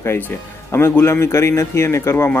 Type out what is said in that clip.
છે. અમે ગુલામી કરી નથી અને કરવા.